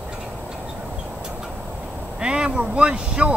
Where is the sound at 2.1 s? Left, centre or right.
Centre.